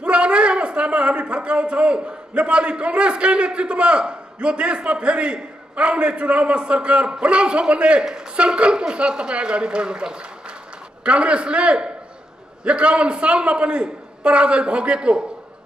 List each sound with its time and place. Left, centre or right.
0.0 s a man's voice: right